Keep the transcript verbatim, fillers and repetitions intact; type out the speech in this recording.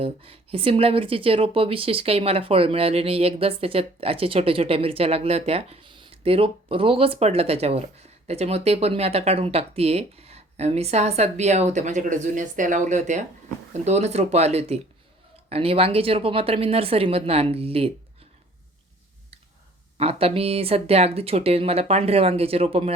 हे सिमला मिरचीचे रोपं विशेष काही मला फळ मिळाले नाही. एकदाच त्याच्यात अशा छोट्या छोट्या मिरच्या लागल्या होत्या, ते रोप रोगच पडला त्याच्यावर, त्याच्यामुळे ते पण मी आता काढून टाकते आहे. मी सहा सात बिया होत्या माझ्याकडे जुन्याच, त्या लावल्या होत्या, पण दोनच रोपं आले होते. आणि वांग्याचे रोपं मात्र मी नर्सरीमधनं आणली आहेत. आता मी सध्या अगदी छोटे मला पांढऱ्या वांग्याचे रोपं मिळाले.